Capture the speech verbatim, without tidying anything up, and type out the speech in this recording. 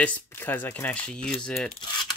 This because I can actually use it.